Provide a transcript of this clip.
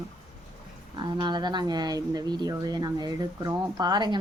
அதனால தான் நாங்கள் இந்த வீடியோவே நாங்கள் எடுக்கிறோம். பாருங்கள்.